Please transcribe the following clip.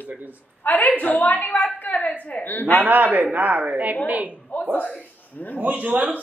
That is અરે, જોવાની વાત કરે છે. ના ના, આવે ના આવે. એક્ટિંગ. બસ. ઓ સોરી. હું જોવાનું.